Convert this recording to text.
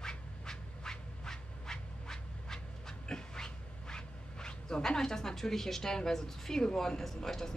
So, wenn euch das natürlich hier stellenweise zu viel geworden ist und euch das